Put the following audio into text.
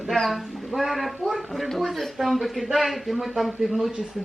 Да, в аеропорт привозять, там викидають, і ми там півночі сидимо.